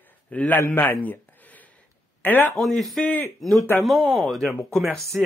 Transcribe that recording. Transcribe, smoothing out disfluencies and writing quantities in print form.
L'Allemagne. Elle a en effet notamment commercé